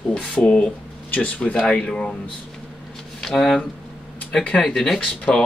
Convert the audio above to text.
Or four just with ailerons. Okay, the next part.